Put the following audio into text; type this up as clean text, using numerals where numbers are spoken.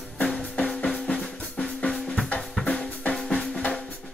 (no speech)